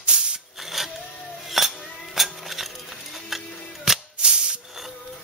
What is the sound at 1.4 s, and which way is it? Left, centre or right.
Music, centre.